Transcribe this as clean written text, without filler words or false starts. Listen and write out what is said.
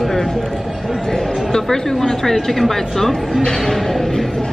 So first we want to try the chicken by itself.